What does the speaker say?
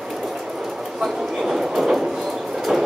さっき。